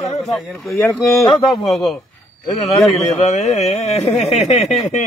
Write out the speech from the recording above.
Yelko. Yelko. Ena na le da.